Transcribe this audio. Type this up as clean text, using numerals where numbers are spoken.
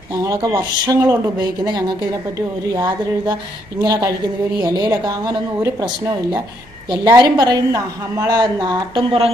ഞങ്ങളൊക്കെ വർഷങ്ങൾ കൊണ്ട് ഉപയോഗിക്കുന്ന, ഞങ്ങൾക്കിതിനെപ്പറ്റി ഒരു യാതൊരുവിധ ഇങ്ങനെ കഴിക്കുന്ന ഒരു ഇലയിലൊക്കെ അങ്ങനൊന്നും ഒരു പ്രശ്നവുമില്ല. എല്ലാവരും പറയും നമ്മളെ നാട്ടിൻപുറം.